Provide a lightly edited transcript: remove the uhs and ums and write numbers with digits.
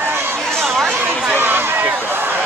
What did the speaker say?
They get it on the kickoff, right?